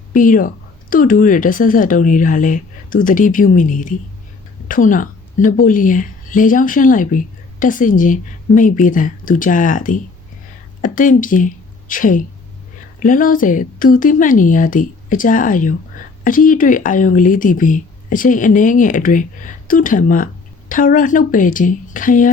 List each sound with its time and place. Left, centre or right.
0.1 s a woman's voice: left